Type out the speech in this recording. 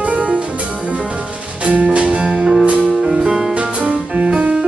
(no speech)